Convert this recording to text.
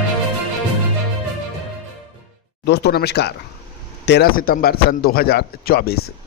दोस्तों नमस्कार। 13 सितंबर सन 2024।